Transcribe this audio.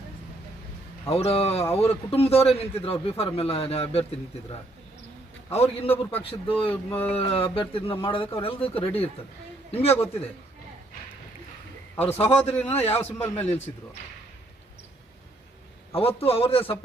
ಅವರ ಕುಟುಂಬದವರೇ ನಿಂತಿದ್ರು, ಅವ್ರು ಬಿ ಫಾರ್ಮ್ ಎಲ್ಲ ಅಭ್ಯರ್ಥಿ ನಿಂತಿದ್ರ. ಅವ್ರಿಗೆ ಇನ್ನೊಬ್ಬರು ಪಕ್ಷದ್ದು ಅಭ್ಯರ್ಥಿನ ಮಾಡೋದಕ್ಕೆ ಅವ್ರೆಲ್ಲದಕ್ಕೂ ರೆಡಿ ಇರ್ತಾರೆ. ನಿಮಗೆ ಗೊತ್ತಿದೆ, ಅವ್ರ ಸಹೋದರಿನ ಯಾವ ಸಿಂಬಲ್ ಮೇಲೆ ನಿಲ್ಲಿಸಿದ್ರು ಅವತ್ತು ಅವ್ರದ್ದೇ.